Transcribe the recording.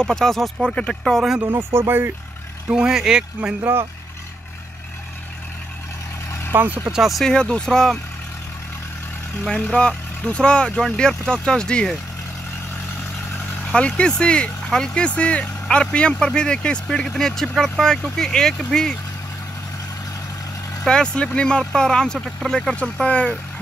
50 horse power के tractor और हैं, दोनों 4x2 हैं। एक महिंद्रा 585 है, दूसरा जॉन डियर 5050D है। हल्की सी RPM पर भी देखिए स्पीड कितनी अच्छी पकड़ता है, क्योंकि एक भी टायर स्लिप नहीं मारता, आराम से ट्रैक्टर लेकर चलता है।